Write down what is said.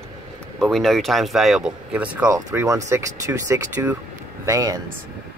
But we know your time's valuable. Give us a call, 316-262-VANS.